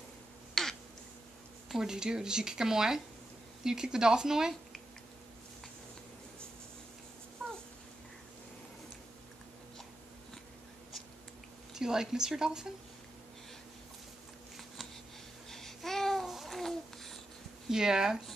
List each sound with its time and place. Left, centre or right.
0.6 s finger snapping: centre
1.7 s speech: centre
11.7 s speech: centre
15.5 s babbling: centre
17.6 s speech: centre